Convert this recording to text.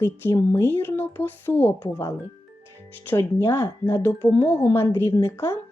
Ті мирно посопували. Щодня на допомогу мандрівникам.